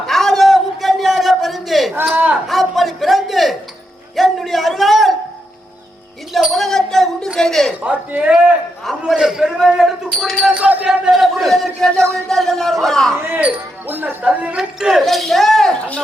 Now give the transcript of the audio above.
நானோ முக்கண்ணியாக பிறந்து அப்படி பிறந்து என்னுடைய அருளால் இந்த உலகத்தை உண்டு செய்து பாட்டி, உன்னுடைய பெருமையை எடுத்து கூறினார் பாட்டி. கூறுவதற்கு என்ன உரைத்தார்கள் நாரதா? பாட்டி, உன்னை தள்ளிவிட்டு என்ன?